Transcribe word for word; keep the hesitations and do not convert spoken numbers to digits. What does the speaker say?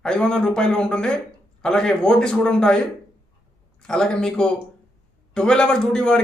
ఐదు వందల రూపాయలు ఉంటుంది. అలాగే ఓటీస్ కూడా ఉంటాయి. అలాగే మీకు twelve hours duty వారికి.